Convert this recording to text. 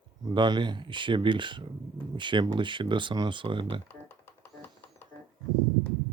Далі ще ближче до синусоїди.